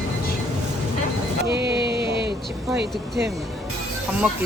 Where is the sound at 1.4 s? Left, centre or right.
Right.